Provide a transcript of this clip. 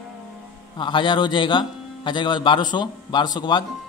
1000 हो जाएगा, 1000 के बाद 1200, 1200 के बाद।